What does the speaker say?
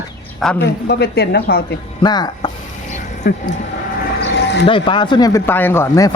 อัน บ่ไปเต้นนำเขาติ น่า ได้ปลาส่วนใหญ่เป็นปลาหยังก่อนใน